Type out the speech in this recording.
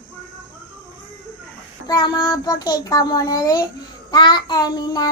അപ്പൊ നമ്മളിപ്പോ കേൾക്കാൻ പോണത്.